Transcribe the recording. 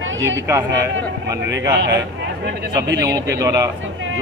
जीविका है, मनरेगा है, सभी लोगों के द्वारा।